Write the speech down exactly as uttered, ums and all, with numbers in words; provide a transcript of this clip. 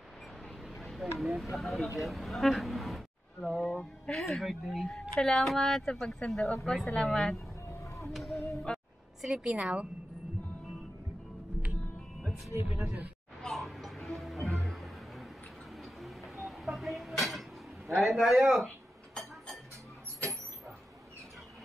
Hello. Happy birthday. Salamat sa pagsundo. Opo, salamat. Sleepy now? I'm sleepy na siya. Kain tayo!